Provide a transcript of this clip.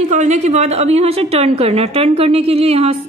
निकालने के बाद अब यहाँ से टर्न करना है। टर्न करने के लिए यहाँ।